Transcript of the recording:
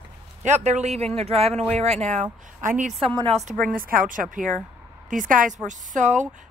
Yep, they're leaving. They're driving away right now. I need someone else to bring this couch up here. These guys were so